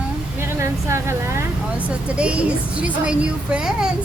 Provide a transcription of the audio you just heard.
Mera naam Sarala. Also today, she's my new friend.